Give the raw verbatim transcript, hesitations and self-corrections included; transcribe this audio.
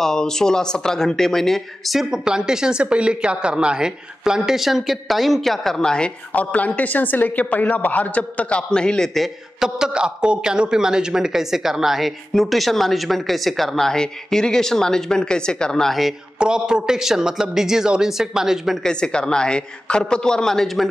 सोलह सत्रह घंटे मैंने सिर्फ प्लांटेशन से पहले क्या करना है, प्लांटेशन के टाइम क्या करना है और प्लांटेशन से लेके पहला बाहर जब तक आप नहीं लेते तब तक आपको कैनोपी मैनेजमेंट कैसे करना है, न्यूट्रिशन मैनेजमेंट कैसे करना है, इरिगेशन मैनेजमेंट कैसे करना है, क्रॉप प्रोटेक्शन मतलब डिजीज और इंसेक्ट मैनेजमेंट कैसे करना है, खरपतवार मैनेजमेंट।